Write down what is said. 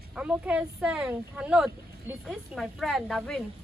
I'm okay, thanks. Hanot, this is my friend Davin.